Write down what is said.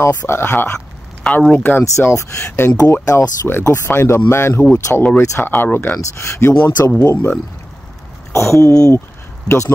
Her arrogant self and go elsewhere. Go find a man who will tolerate her arrogance. You want a woman who does not